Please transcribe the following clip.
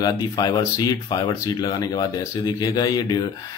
दी fibre seat. Fibre seat लगाने के बाद ऐसे दिखेगा ये।